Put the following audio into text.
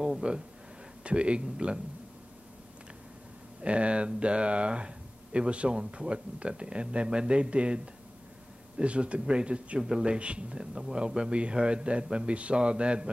Over to England. And it was so important that, and then when they did, this was the greatest jubilation in the world. When we heard that, when we saw that,